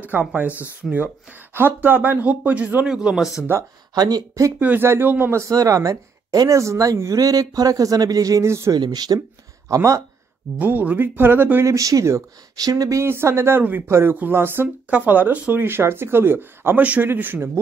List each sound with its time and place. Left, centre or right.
0.0 s speech: centre
3.9 s speech: right
4.6 s speech: right
8.7 s speech: right
9.7 s speech: right
10.6 s speech: right
11.6 s speech: right
13.0 s speech: right